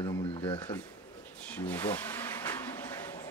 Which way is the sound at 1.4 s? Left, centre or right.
Centre.